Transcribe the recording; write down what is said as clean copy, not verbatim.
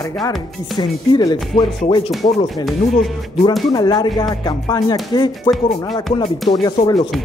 Cargar y sentir el esfuerzo hecho por los melenudos durante una larga campaña que fue coronada con la victoria sobre los.